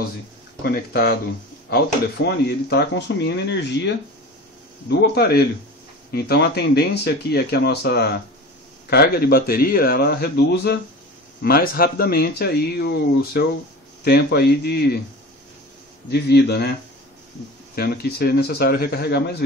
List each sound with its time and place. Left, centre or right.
0.7 s a man's voice: left
16.1 s speech: left
17.7 s speech: left